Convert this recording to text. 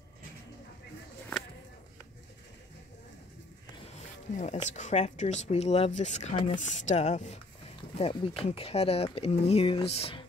You know, as crafters, we love this kind of stuff that we can cut up and use.